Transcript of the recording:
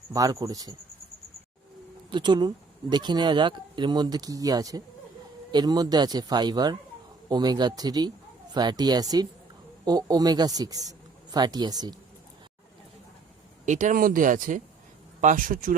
বার করেছে। তো চলুন দেখে নেওয়া যাক এর মধ্যে কী কী আছে। এর মধ্যে আছে fibre, omega-3 fatty acid ও omega-6 fatty acid. এটার মধ্যে আছে 584।